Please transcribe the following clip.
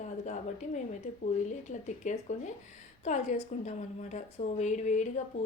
రాదు కాబట్టి మేమైతే పూరీలు ఇట్లా తిక్కేసుకొని కాల్ చేసుకుంటాం అనమాట. సో వేడి వేడిగా.